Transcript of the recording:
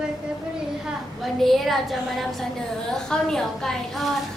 พอดีค่ะ วันนี้เราจะมานำเสนอข้าวเหนียวไก่ทอด